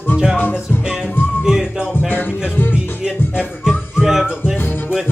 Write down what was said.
China, Japan. It don't matter because we be in Africa traveling with.